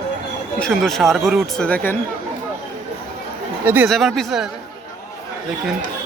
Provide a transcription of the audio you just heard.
কি সুন্দর ষাঁড় গরু উঠছে দেখেন। এদিকে যাবেন, পিছিয়ে দেখেন।